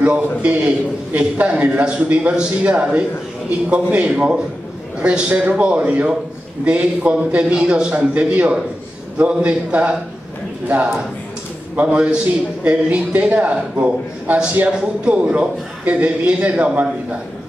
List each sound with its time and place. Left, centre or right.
0.0 s a man's voice: right
11.7 s a man's voice: right